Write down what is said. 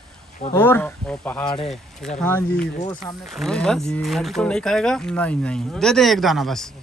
और वो पहाड़ है इधर। हाँ जी, वो सामने। बस जी, अभी तो नहीं खाएगा? नहीं नहीं, दे दे एक दाना बस।